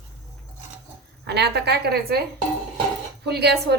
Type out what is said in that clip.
आणि आता काय करायचंय, फुल गॅसवर.